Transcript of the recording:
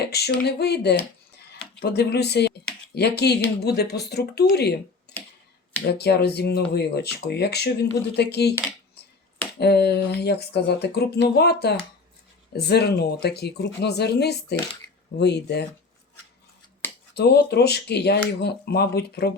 Якщо не вийде, подивлюся, який він буде по структурі, як я розімну вилочкою. Якщо він буде такий, як сказати, крупновата зерно, такий крупнозернистий вийде, то трошки я його, мабуть,